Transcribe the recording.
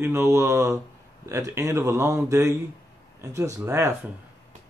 At the end of a long day and just laughing.